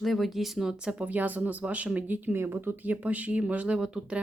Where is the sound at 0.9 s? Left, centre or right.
Centre.